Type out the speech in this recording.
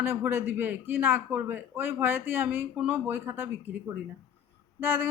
ভরে দিবে কি না করবে, ওই ভয়েতেই আমি কোনো বই খাতা বিক্রি করি না। দেখা।